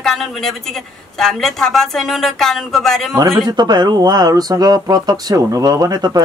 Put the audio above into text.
कानुन भनेपछि हामीले थाहा पाएको छैनौँ र कानुनको बारेमा। भनेपछि तपाईँहरू उहाँहरूसँग प्रत्यक्ष हुनुभयो भने।